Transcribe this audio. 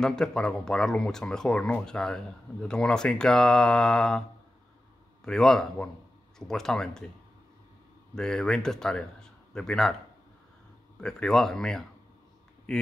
Antes para compararlo mucho mejor, ¿no? O sea, yo tengo una finca privada, bueno, supuestamente, de 20 hectáreas, de pinar. Es privada, es mía.